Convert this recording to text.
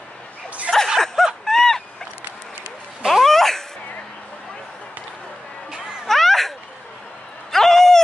Oh! Ah! Oh!